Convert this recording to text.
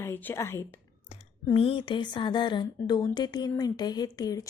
राहायचे आहेत. मी इथे साधारण 2 ते 3 मिनिटे हे तीळ.